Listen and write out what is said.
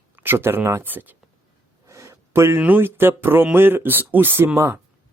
14. Пильнуйте про мир з усіма.